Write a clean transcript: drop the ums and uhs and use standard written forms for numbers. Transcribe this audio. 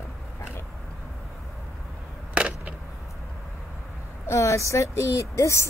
Slightly, this